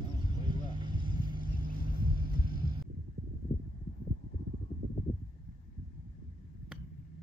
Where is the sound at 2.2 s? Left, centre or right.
Right.